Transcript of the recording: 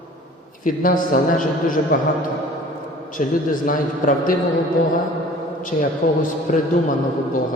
І від нас залежить дуже багато, чи люди знають правдивого Бога, чи якогось придуманого Бога.